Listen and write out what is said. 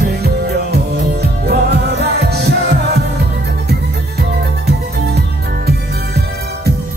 Your love action.